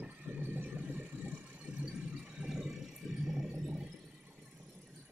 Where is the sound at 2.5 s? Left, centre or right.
Centre.